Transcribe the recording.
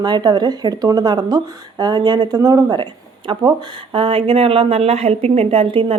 നന്നായിട്ട് അവർ എടുത്തുകൊണ്ട് നടന്നു ഞാൻ എത്തുന്നോടം വരെ. അപ്പോൾ ഇങ്ങനെയുള്ള നല്ല ഹെൽപ്പിംഗ് മെൻറ്റാലിറ്റി.